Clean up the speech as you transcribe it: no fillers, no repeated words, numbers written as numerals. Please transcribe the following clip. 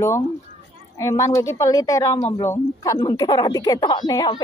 Blung. Eman kowe iki pelit e ra Blung. Kan mengke ora diketokne.